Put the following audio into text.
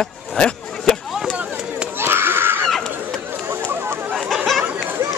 Yeah.